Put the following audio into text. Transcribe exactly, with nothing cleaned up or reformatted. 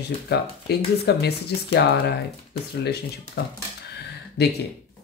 का एंजल्स का मैसेजेस क्या आ रहा है इस रिलेशनशिप का, देखिए।